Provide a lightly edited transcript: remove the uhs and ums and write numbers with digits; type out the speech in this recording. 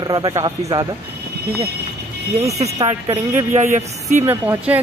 रहा था काफ़ी ज़्यादा, ठीक है। यहीं से स्टार्ट करेंगे। VIFC में पहुँचे हैं।